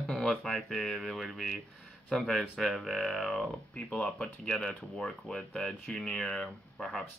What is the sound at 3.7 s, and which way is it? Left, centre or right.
Speech, centre.